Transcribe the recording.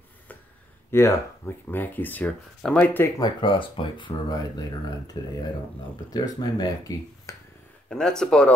Yeah, Mackey's here. I might take my cross bike for a ride later on today. I don't know. But there's my Mackie. And that's about all.